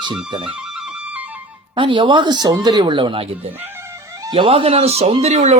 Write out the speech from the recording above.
ಚಿಂತನೆ. ನಾನು ಯಾವಾಗ ಸೌಂದರ್ಯವುಳ್ಳವನಾಗಿದ್ದೇನೆ? ಯಾವಾಗ ನಾನು ಸೌಂದರ್ಯವುಳ್ಳವ?